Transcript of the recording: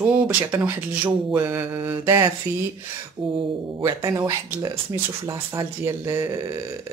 باش يعطينا واحد الجو دافي ويعطينا واحد سميتو في la salle ديال.